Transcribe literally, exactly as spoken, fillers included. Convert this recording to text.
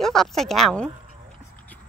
You're upside down.